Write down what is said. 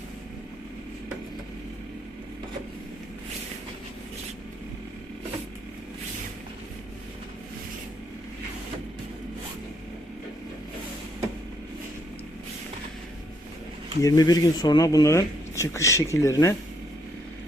21 gün sonra bunların çıkış şekillerine.